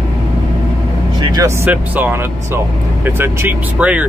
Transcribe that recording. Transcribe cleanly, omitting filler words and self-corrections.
She just sips on it, so it's a cheap sprayer.